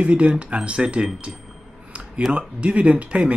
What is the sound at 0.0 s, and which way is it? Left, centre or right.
Speech, right.